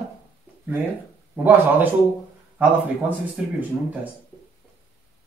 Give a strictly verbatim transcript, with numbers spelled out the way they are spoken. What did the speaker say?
اثنين مباشرة. هذا شو؟ هذا frequency distribution. ممتاز.